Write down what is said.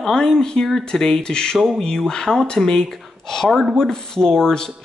I'm here today to show you how to make hardwood floors